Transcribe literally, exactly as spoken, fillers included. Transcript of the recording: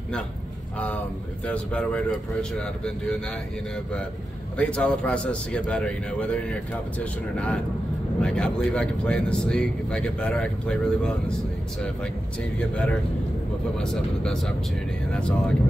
No. Um, if there was a better way to approach it, I'd have been doing that, you know, but I think it's all a process to get better, you know, whether you're in a competition or not. Like, I believe I can play in this league. If I get better, I can play really well in this league. So if I can continue to get better, I'm gonna put myself in the best opportunity, and that's all I can